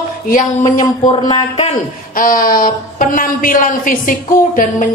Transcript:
yang menyempurnakan penampilan fisikku dan.